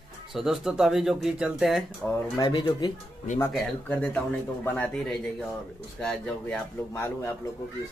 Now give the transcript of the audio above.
सो दोस्तों तो अभी जो कि चलते हैं और मैं भी जो कि नीमा का हेल्प कर देता हूँ, नहीं तो वो बनाते ही रह जाएगी। और उसका जो भी आप लोग मालूम है आप लोग को कि।